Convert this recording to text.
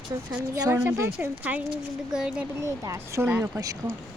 Sen yavaş Sorun değil. yaparsan terlim gibi görünebilirdi aslında. Sorun yok aşkım.